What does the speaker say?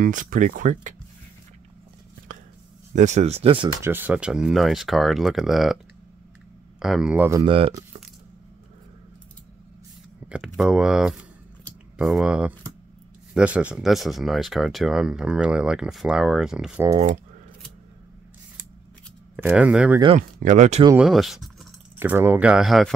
It's pretty quick. This is just such a nice card. Look at that. I'm loving that. Got the boa, boa. This is a nice card too. I'm really liking the flowers and the floral. And there we go. Got our two Liliths. Give our little guy a high five.